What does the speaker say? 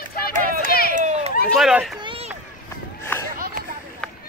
This way, bud.